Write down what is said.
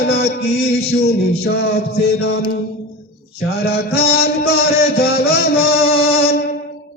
নাকি শুনি সবচেয়ে দামি, সারাক্ষণ করে জলমল।